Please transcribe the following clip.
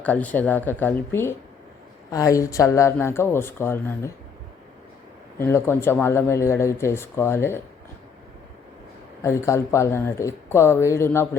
కలిసేదాకా కలిపి ఆయిల్ చల్లారినాక పోసుకోవాలండి. ఇందులో కొంచెం అల్లం వెల్లిగడ్డ వేసుకోవాలి. అది కలపాలి అన్నట్టు. ఎక్కువ వేడి ఉన్నప్పుడు.